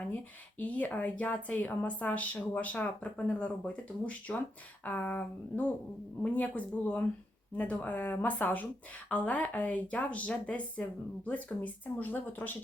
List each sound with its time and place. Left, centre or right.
0.6 s a woman's voice: centre